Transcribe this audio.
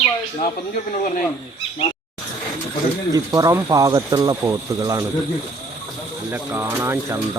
45 റുപ്യ പറഞ്ഞേ. കുറ്റിപ്പുറം ഭാഗത്തുള്ള പോത്തുകളാണ്. നല്ല കാണാൻ ചന്ത.